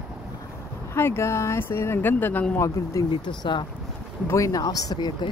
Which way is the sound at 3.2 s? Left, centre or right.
Left.